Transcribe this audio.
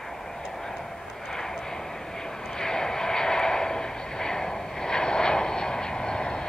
(no speech)